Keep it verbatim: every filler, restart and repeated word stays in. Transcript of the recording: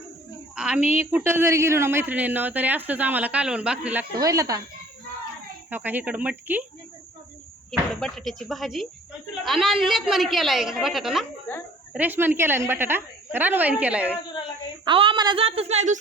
आम्ही कुठं जरी गेलो ना मैत्रिणींना, तरी असतंच आम्हाला कालवण भाकरी लागतं. होय लता? हो का, इकडं मटकी, इकडं बटाट्याची भाजी. आणि आणि लेतमानी केलाय बटाटा ना, रेशमाने केलाय ना बटाटा, रानूबाईने केलाय होय. अहो, आम्हाला जातच नाही. दुसरं.